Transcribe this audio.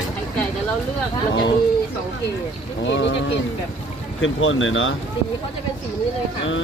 ไข่ไก่เดี๋ยวเราเลือกมันจะมีสองเกรดเกรดนี้จะเกรดแบบ เข้มข้นเลยเนาะ สีเขาจะเป็นสีนี้เลยค่ะ